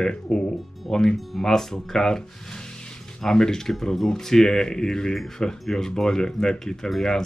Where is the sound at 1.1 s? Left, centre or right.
Centre.